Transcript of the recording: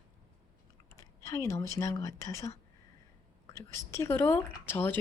향이 너무 진한 것 같아서. 그리고 스틱으로 저어주.